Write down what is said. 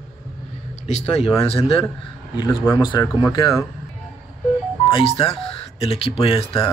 Listo, ahí va a encender y les voy a mostrar cómo ha quedado. Ahí está, el equipo ya está.